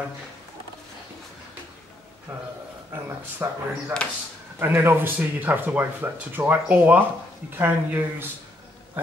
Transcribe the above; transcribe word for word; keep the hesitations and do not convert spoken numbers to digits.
Uh, and that's that really. That's, and then obviously you'd have to wait for that to dry, or you can use